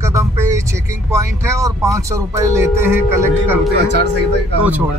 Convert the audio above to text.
कदम पे checking point है और 500 रुपये लेते हैं, कलेक्ट करते हैं तो छोड़।